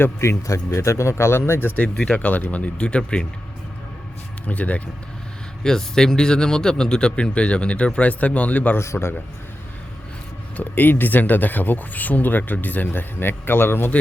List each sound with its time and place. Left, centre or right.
0.0 s speech: left
2.1 s speech: left
4.4 s speech: left
5.6 s a man's voice: centre; by 8.8 s left
8.8 s speech: left
10.6 s speech: left